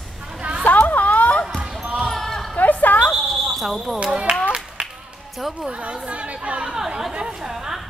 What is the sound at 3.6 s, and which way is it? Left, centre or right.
Speech, centre.